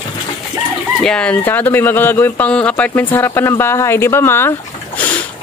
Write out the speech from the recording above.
Yan. Tsaka doon may magagawin pang apartment sa harapan ng bahay. Di ba, ma?